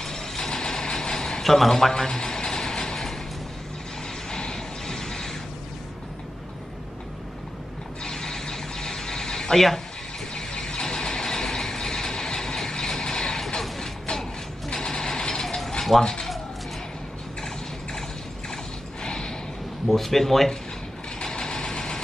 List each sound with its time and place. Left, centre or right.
0.0 s vehicle: centre
1.4 s vehicle: centre
4.3 s vehicle: centre
8.0 s a sound: centre
10.3 s vehicle: left
14.7 s mechanisms: centre
15.4 s mechanisms: centre
16.0 s speech: centre
19.0 s a sound: left
19.9 s speech: centre
21.2 s vehicle: left